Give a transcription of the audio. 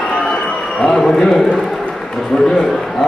All right, we're good. We're good. All